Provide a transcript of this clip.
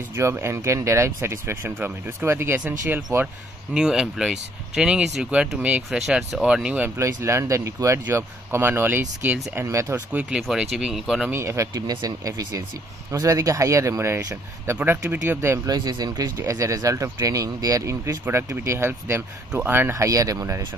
Job and can derive satisfaction from it. उसके बाद देखिए, essential for new employees. Training is required to make freshers or new employees learn the required job, comma, knowledge, skills and methods quickly for achieving economy, effectiveness and efficiency. उसके बाद देखिए, higher remuneration. The productivity of the employees is increased as a result of training. Their increased productivity helps them to earn higher remuneration.